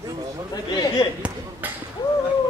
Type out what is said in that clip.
Бей, бей.